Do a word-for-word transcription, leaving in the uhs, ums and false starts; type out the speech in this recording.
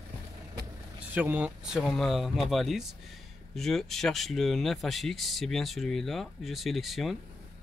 Sur, mon, sur ma, ma valise, je cherche le neuf H X, c'est bien celui-là. Je sélectionne.